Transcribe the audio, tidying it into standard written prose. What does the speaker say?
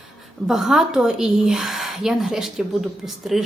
Багато, і я нарешті буду пострижена.